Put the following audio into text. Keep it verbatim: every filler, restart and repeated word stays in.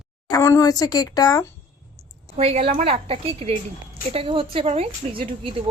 কেমন হয়েছে কেকটা? হয়ে গেল আমার একটা কেক রেডি। এটাকে হচ্ছে এবার আমি ফ্রিজে ঢুকিয়ে দেবো।